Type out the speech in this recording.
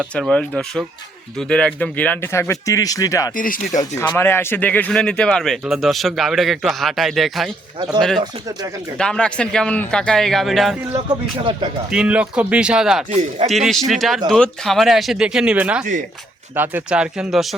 বাচ্চার বয়স দর্শক, দুধের একদম গ্যারান্টি থাকবে 30 লিটার। 30 লিটার, জি। খামারে এসে দেখে শুনে নিতে পারবে। দর্শক, গাভীটাকে একটু হাঁটাই দেখাই। হ্যাঁ, আপনার দর্শকদের দেখেন কাকা। দাম রাখছেন কেমন কাকা এই গাভীটার? 3,20,000 টাকা। 3,20,000। জি, একদম সীমিত 30 লিটার দাম। দুধ খামারে এসে দেখে নিবে না? জি। দাঁতের চারখান দর্শক।